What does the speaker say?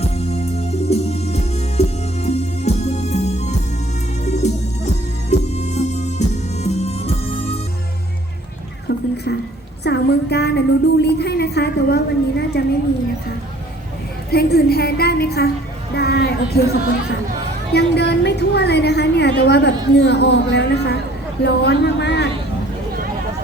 ขอบคุณค่ะ สาวเมืองกาญนะหนูดู list ให้นะคะ แต่ว่าวันนี้น่าจะไม่มีนะคะ เพลงอื่นแทนได้ไหมคะ ได้ โอเคขอบคุณค่ะ ยังเดินไม่ทั่วเลยนะคะเนี่ย แต่ว่าแบบเหงื่อออกแล้วนะคะ ร้อนมากๆ